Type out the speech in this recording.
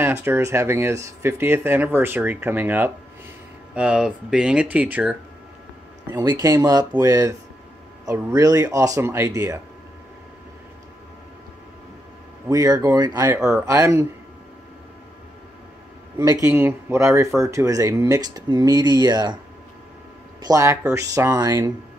Master is having his 50th anniversary coming up of being a teacher, and we came up with a really awesome idea. We are going, I'm making what I refer to as a mixed media plaque or sign.